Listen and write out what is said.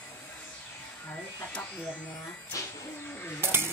Đấy, cắt tóc điện nè.